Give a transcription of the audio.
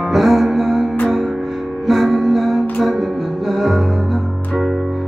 La la la la la la la la la.